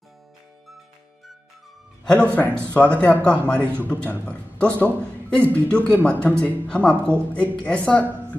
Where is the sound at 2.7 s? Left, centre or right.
Centre.